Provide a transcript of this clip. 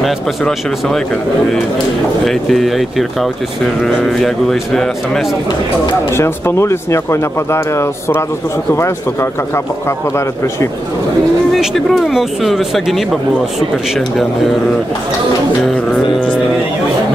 Mes pasiruošę visą laiką eiti ir kautis ir jeigu laisvi esam mesti. Šiandien Spanulis nieko nepadarė, suradot kažkokių vaistų, ką padarėt prieš jį? Iš tikrųjų, mūsų visa gynyba buvo super šiandien ir.